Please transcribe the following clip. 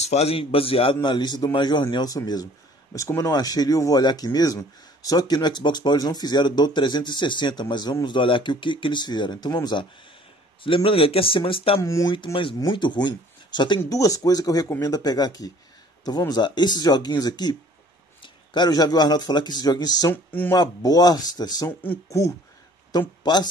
Fazem baseado na lista do Major Nelson mesmo. Mas como eu não achei ali, eu vou olhar aqui mesmo. Só que no Xbox Power eles não fizeram do 360, mas vamos olhar aqui o que que eles fizeram. Então vamos lá. Lembrando que essa semana está muito, mas muito ruim. Só tem duas coisas que eu recomendo pegar aqui. Então vamos lá. Esses joguinhos aqui. Cara, eu já vi o Arnaldo falar que esses joguinhos são uma bosta, são um cu. Então passa.